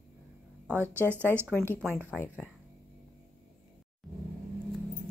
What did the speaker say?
और chest size 20.5 है।